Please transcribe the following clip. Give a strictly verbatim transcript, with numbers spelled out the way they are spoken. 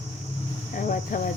આવા થવા.